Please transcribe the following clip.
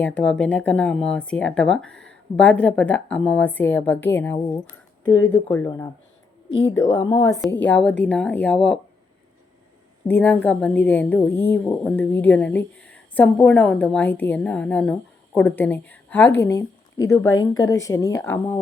ಅಥವಾ ಬೆನಕನ ಅಮಾವಾಸ್ಯೆ ಅಥವಾ ಭಾದ್ರಪದ ಅಮಾವಾಸ್ಯೆಯ ಬಗ್ಗೆ ನಾವು ತಿಳಿದುಕೊಳ್ಳೋಣ. ಇದು ಅಮಾವಾಸ್ಯೆ ಯಾವ ದಿನ, ಯಾವ ದಿನಾಂಕ ಬಂದಿದೆ ಎಂದು ಈ ಒಂದು ವಿಡಿಯೋನಲ್ಲಿ ಸಂಪೂರ್ಣ ಒಂದು ಮಾಹಿತಿಯನ್ನು ನಾನು ಕೊಡುತ್ತೇನೆ. ಹಾಗೆಯೇ ಇದು ಭಯಂಕರ ಶನಿ.